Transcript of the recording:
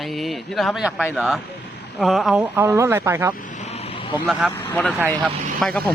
พี่นะครับไม่อยากไปเหรอ เออเอารถอะไรไปครับ ผมนะครับ มอเตอร์ไซค์ครับ ไปกับผม